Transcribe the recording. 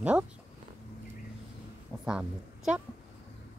直樹。おさむちゃん。